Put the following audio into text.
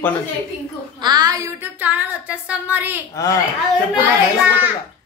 ఆ YouTube channel వచ్చేస్తాం మరి. చెప్పు.